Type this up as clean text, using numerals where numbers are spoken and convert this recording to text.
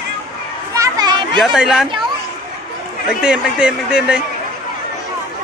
Giơ tay lên. Đánh tim, đánh tim, đánh tim đi.